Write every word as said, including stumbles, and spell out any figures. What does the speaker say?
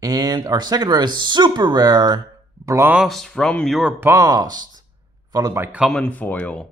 And our second rare is super rare, Blast from Your Past, followed by common foil.